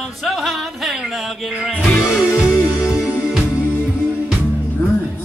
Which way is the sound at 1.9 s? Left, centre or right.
Left.